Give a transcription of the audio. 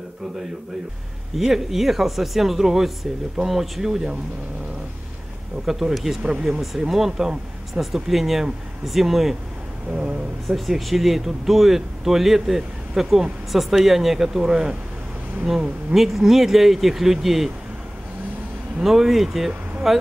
Продает, дает. Ехал совсем с другой целью, помочь людям, у которых есть проблемы с ремонтом, с наступлением зимы, со всех щелей тут дует, туалеты в таком состоянии, которое, ну, не для этих людей. Но вы видите,